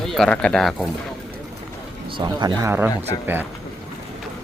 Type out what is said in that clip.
กรกฎาคม 2568